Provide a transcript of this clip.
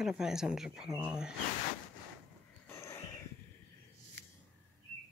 I gotta find something to put on.